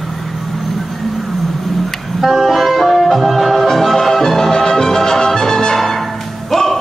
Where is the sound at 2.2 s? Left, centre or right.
Centre.